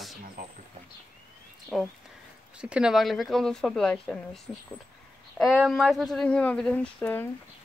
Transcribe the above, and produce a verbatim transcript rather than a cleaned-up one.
Oh. Muss die Kinderwagen gleich wegräumen, sonst verbleicht er nämlich. Ist nicht gut. Ähm, Mais, willst du den hier mal wieder hinstellen?